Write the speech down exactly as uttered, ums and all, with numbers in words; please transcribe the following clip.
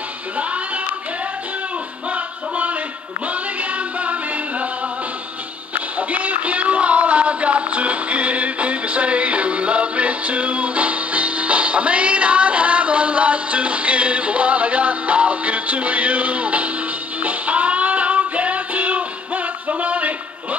'Cause I don't care too much for money, but money can buy me love. I'll give you all I've got to give if you say you love me too. I may not have a lot to give, but what I got I'll give to you. I don't care too much for money.